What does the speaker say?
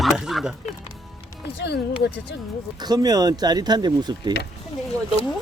놔준다. 이쪽이 물고 저쪽이 물고. 크면 짜릿한데 무섭대. 근데 이거 너무.